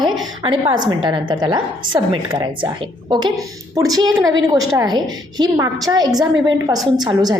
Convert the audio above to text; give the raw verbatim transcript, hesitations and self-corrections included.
आणि पाच मिनटानंतर त्याला सबमिट करायचं आहे. ओके, पुढची एक नवीन गोष्ट आहे, ही मागच्या एक्झाम इव्हेंटपासून चालू झाली.